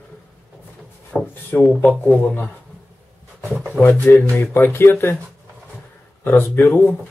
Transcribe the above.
Все упаковано в отдельные пакеты. Разберу.